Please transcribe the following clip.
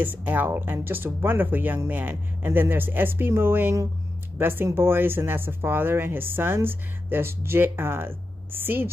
Is Al, and just a wonderful young man. And then there's SB Mowing, Blessing Boys, and that's a father and his sons. There's C.